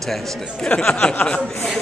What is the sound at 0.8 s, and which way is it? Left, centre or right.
Speech, centre.